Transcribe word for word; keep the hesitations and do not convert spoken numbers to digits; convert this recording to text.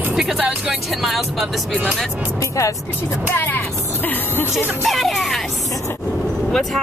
Because I was going ten miles above the speed limit. Because Because she's a badass. She's a badass. What's happening?